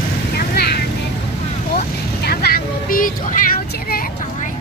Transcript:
Cá vàng này. Ủa, cá vàng của Bi chỗ ao chết hết rồi.